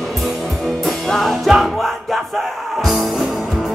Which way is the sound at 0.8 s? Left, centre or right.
Centre.